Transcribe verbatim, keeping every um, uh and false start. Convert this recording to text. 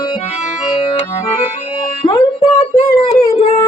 ಅಂತ ಕೇಳರಿ.